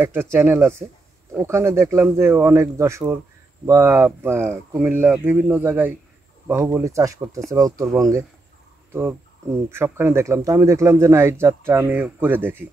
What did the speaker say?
একটা চ্যানেল আছে, ওখানে দেখলাম যে অনেক যশোর বা কুমিল্লা বিভিন্ন জায়গায় বাহুবলী চাষ করতেছে বা উত্তরবঙ্গে, তো সবখানে দেখলাম। তো আমি দেখলাম যে না, এই যাত্রা আমি করে দেখি।